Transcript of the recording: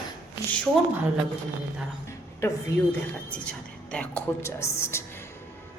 ভীষণ ভালো লাগবে তোমাদের। দাঁড়াও, একটা ভিউ দেখাচ্ছি ছাদে, দেখো জাস্ট।